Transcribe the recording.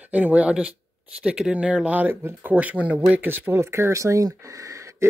Anyway, I just stick it in there, light it. Of course, when the wick is full of kerosene, it